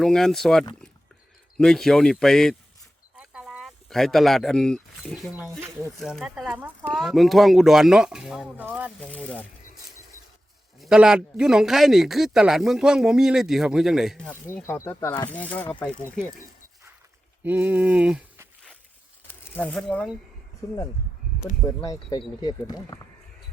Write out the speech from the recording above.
โรงงานซอส หน่วยเขียวนี่ไป ขายตลาด ขายตลาดอัน เชียงใหม่เออ ขายตลาดเมืองทอง เมืองทองอุดรเนาะ แม่น อุดร เชียงอุดร ตลาดอยู่หนองคายนี่คือตลาดเมืองทองบ่มีเลยติครับคือจังได ครับนี่เขาตลาดนี่ก็ไปกรุงเทพ อืม นั่นเพิ่นกำลังซุ่มนั่นเพิ่นเปิดไม่ไปกรุงเทพเปิดมั้ง